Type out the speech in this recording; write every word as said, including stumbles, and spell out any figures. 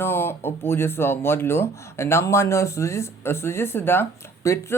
ಪೂಜಿಸುವ ಮೊದಲು ನಮ್ಮನ್ನು ಸೃಜಿಸ್ ಸೃಜಿಸಿದ ಪಿತೃ.